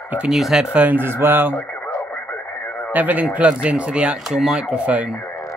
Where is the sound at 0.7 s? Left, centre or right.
Right.